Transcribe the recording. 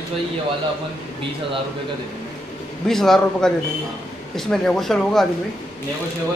भाई ये वाला अपन 20,000 रुपये का दे देंगे। 20,000 रुपये का दे देंगे। हाँ। इसमें नेगोशिएबल होगा आदिल भाई? नेगोशिएबल।